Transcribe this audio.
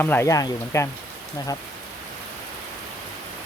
ำหลายอย่างอยู่เหมือนกันนะครับ